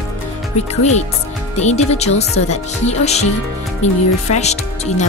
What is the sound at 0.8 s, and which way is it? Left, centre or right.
Speech, centre.